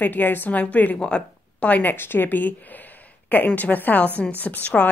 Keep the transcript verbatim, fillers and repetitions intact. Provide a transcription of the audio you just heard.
Videos, and I really want to, by next year, be getting to a thousand subscribers.